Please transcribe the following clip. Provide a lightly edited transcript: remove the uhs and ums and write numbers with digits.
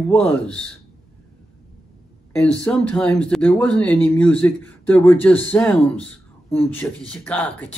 Was. And sometimes there wasn't any music, there were just sounds.